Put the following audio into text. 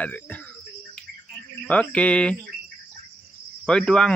Okay, போயிட்டு வாங்க.